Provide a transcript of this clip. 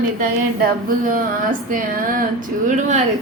నీ దగ్గర డబ్బులు ఆస్తి చూడు మరి.